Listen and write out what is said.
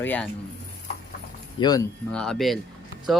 Yan. Yun, mga kabel. So,